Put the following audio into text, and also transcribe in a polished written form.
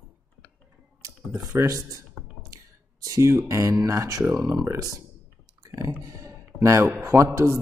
The first 2n natural numbers. Okay. Now, what does